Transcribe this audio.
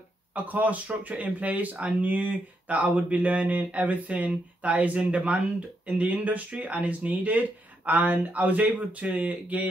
A course structure in place. I knew that I would be learning everything that is in demand in the industry and is needed, and I was able to